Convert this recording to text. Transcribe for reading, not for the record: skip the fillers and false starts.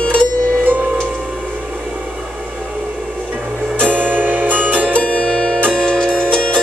(no speech)